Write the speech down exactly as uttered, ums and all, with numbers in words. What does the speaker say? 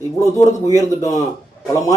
இவ்வளோ தூரத்துக்கு உயர்ந்துட்டோம். பல.